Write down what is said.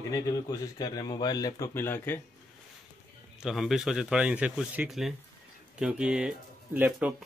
सीखने की भी कोशिश कर रहे हैं मोबाइल लैपटॉप मिला के। तो हम भी सोचे थोड़ा इनसे कुछ सीख लें, क्योंकि लैपटॉप।